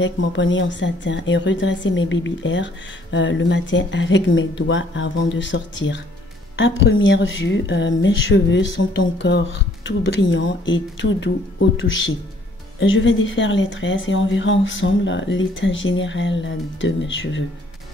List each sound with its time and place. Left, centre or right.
0.0 s a woman's voice: left